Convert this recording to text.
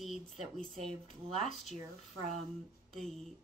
Seeds that we saved last year from the